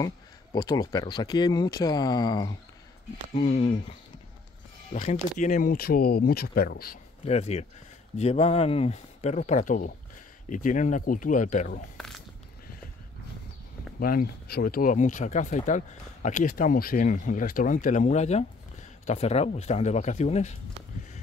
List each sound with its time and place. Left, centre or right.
0.7 s speech: centre
4.9 s speech: left
7.2 s speech: left
13.9 s speech: left